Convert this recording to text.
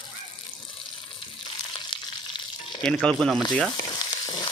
ఇవన్నీ కలుపుకుందాం మంచిగా.